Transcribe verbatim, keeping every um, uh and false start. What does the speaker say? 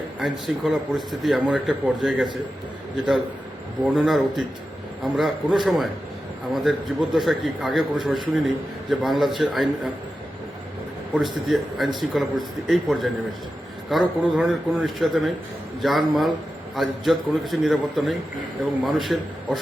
আইন শৃঙ্খলা পরিস্থিতি এমন একটা পর্যায়ে গেছে যেটা বর্ণনার অতীত। আমরা কোনো সময় আমাদের জীবদ্দশা কি আগে কোনো সময় শুনিনি যে বাংলাদেশের আইন পরিস্থিতি, আইন শৃঙ্খলা পরিস্থিতি এই পর্যায়ে নেমে এসেছে। কারো কোনো ধরনের কোনো নিশ্চয়তা নেই, যান মাল আর ইজ্জত কোনো কিছু নিরাপত্তা নেই এবং মানুষের।